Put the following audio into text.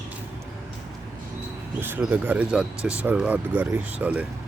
বিশ্ব রোডে গাড়ি যাচ্ছে, সারা রাত গাড়ি চলে।